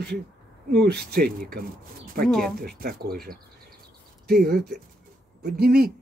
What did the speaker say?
Ну, с ценником пакет такой же. Ты, говорит, подними.